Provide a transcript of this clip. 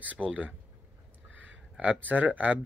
Қайтыс болды. Әбдісары.